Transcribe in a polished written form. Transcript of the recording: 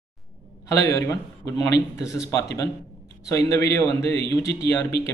Hello everyone, good morning. This is Parthiban. So இந்த video வந்து UGTRB.